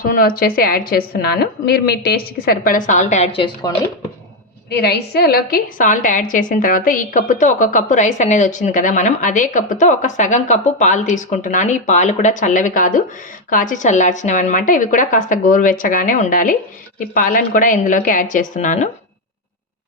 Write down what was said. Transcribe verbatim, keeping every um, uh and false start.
Spoon వచ్చేసి add చేస్తున్నాను. మీరు మీ టేస్ట్కి సరిపడా సాల్ట్ యాడ్ చేసుకోండి. ఈ రైస్లోకి సాల్ట్ యాడ్ చేసిన తర్వాత ఈ కప్పుతో ఒక కప్పు రైస్ అనేది వచ్చింది కదా, మనం అదే కప్పుతో ఒక సగం కప్పు పాలు తీసుకుంటున్నాను. ఈ పాలు కూడా చల్లవి కాదు, కాచి చల్లార్చినవి అనమాట. ఇవి కూడా కాస్త గోరువెచ్చగానే ఉండాలి. ఈ పాలను కూడా ఇందులోకి యాడ్ చేస్తున్నాను.